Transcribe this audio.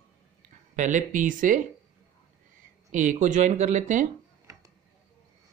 पहले P से A को ज्वाइन कर लेते हैं।